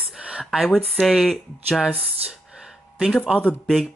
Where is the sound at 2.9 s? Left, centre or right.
Centre.